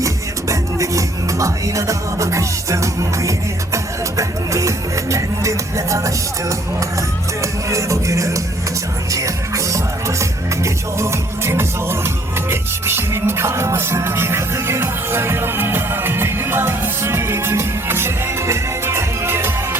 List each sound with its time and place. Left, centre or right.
0.0 s music: right
7.7 s music: right